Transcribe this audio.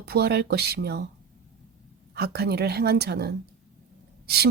부활할 것이며 악한 일을 행한 자는.